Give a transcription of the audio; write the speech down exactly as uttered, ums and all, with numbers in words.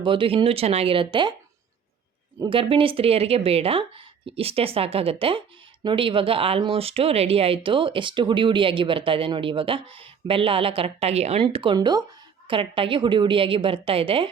ಇನ್ನೂ ಚೆನ್ನಾಗಿರುತ್ತೆ. ಗರ್ಭಿಣಿ ಸ್ತ್ರೀಯರಿಗೆ ಬೇಡ, ಇಷ್ಟೇ ಸಾಕಾಗುತ್ತೆ. ನೋಡಿ, ಇವಾಗ ಆಲ್ಮೋಸ್ಟು ರೆಡಿ ಆಯಿತು. ಎಷ್ಟು ಹುಡಿ ಹುಡಿಯಾಗಿ ಬರ್ತಾ ಇದೆ ನೋಡಿ. ಇವಾಗ ಬೆಲ್ಲ ಎಲ್ಲ ಕರೆಕ್ಟಾಗಿ ಅಂಟ್ಕೊಂಡು ಕರೆಕ್ಟಾಗಿ ಹುಡಿ ಹುಡಿಯಾಗಿ ಬರ್ತಾ ಇದೆ.